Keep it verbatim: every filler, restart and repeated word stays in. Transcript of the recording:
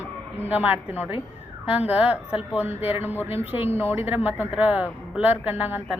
ಹಿಂಗೆ ಮಾಡ್ತೀನಿ ನೋಡಿರಿ. ಹಂಗೆ ಸ್ವಲ್ಪ ಒಂದು ಎರಡು ಮೂರು ನಿಮಿಷ ಹಿಂಗೆ ನೋಡಿದ್ರೆ ಮತ್ತೊಂಥರ ಬ್ಲರ್ ಕಂಡಂಗೆ ಅಂತ.